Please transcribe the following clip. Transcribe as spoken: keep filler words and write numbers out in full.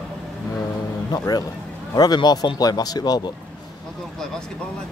Uh, not really. I'm having more fun playing basketball, but... I'll go and play basketball then.